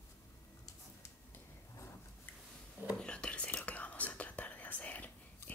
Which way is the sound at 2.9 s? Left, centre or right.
Centre.